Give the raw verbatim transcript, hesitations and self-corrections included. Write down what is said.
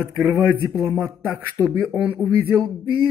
Открывай дипломат так, чтобы он увидел.